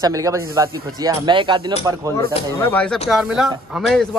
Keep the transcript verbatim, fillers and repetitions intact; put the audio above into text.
अच्छा मिल गया, बस इस बात की खुशी है। मैं एक आध दिन में पर खोल देता सही और हमें में। भाई से प्यार मिला, हमें इस बात।